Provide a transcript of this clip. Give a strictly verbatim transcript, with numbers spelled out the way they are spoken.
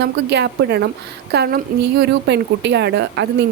നമുക്ക് ഗ്യാപ്പ് ഇടണം, കാരണം നീ ഒരു പെൺകുട്ടിയാണ്, അത്.